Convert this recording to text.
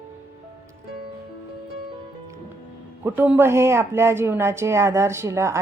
कुटुंब हे आपल्या जीवनाचे आधारशिला.